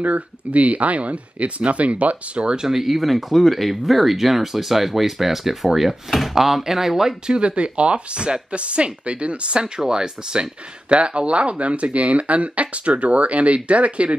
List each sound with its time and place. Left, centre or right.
0.0 s speech: right
2.7 s speech: centre
7.2 s speech: right
9.8 s speech: right
10.9 s speech: right